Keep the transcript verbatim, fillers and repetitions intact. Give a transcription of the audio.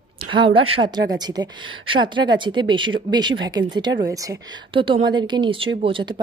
হাওড়ার সাঁতরাগাছিতে। সাঁতরাগাছিতে বেশি বেশি ভ্যাকেন্সিটা রয়েছে। তো তোমাদেরকে নিশ্চয়ই বোঝাতে।